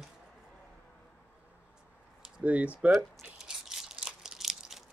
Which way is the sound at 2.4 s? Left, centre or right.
Right.